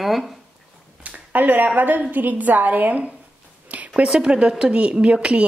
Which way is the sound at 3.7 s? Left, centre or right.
Right.